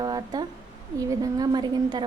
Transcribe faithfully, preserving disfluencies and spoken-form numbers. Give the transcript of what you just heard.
తర్వాత ఈ విధంగా మరిగిన తర్వాత.